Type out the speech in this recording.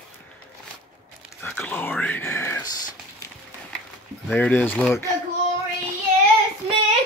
The gloriness. There it is, look. The glorious.